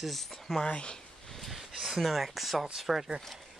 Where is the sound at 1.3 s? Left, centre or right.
Centre.